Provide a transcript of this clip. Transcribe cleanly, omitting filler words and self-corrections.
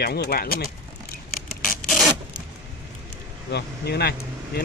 Kéo ngược lại giúp mình. Rồi, như thế này.